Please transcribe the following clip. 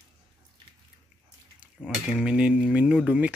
Yung ating menudo mix.